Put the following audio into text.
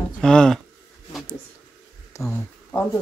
Ha. Tamam.